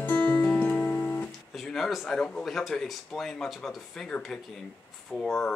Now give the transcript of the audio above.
As you notice, I don't really have to explain much about the finger picking for